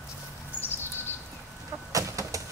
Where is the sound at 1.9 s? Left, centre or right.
Right.